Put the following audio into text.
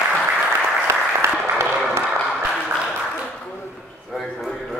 Dragi kolege,